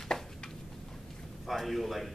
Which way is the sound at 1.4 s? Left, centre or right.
Centre.